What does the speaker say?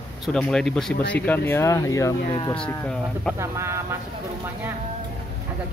Sudah mulai dibersih-bersihkan ya, iya mulai bersihkan. Waktu pertama masuk ke rumahnya agak.